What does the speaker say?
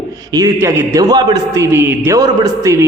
ಈ ರೀತಿಯಾಗಿ ದೆವ್ವ ಬಿಡಿಸ್ತೀವಿ, ದೇವರು ಬಿಡಿಸ್ತೀವಿ.